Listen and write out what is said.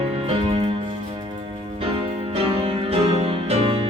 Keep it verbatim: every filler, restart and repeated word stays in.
(no speech)